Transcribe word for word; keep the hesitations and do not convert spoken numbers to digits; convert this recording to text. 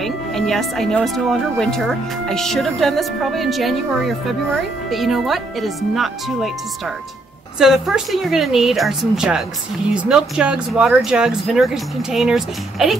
And yes, I know it's no longer winter. I should have done this probably in January or February, but you know what? It is not too late to start. So the first thing you're gonna need are some jugs. You can use milk jugs, water jugs, vinegar containers, any